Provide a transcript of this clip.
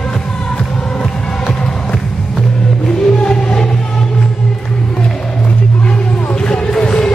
Küçük bir video mu alsam?